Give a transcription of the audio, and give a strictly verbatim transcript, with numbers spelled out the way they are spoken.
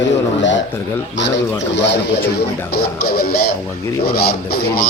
கிரிவலம் வந்த பக்தர்கள் mineral water bottle பிடிச்சிட்டு போயிட்டாங்க. அவங்க கிரிவலம் வந்த ஃபீலிங்.